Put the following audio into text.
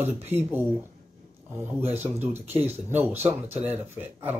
Other people who had something to do with the case to know, something to that effect. I don't.